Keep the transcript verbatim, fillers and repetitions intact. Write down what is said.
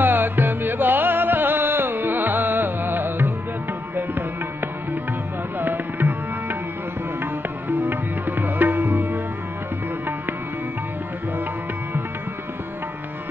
कमी बाला. सुर सुख. विमला.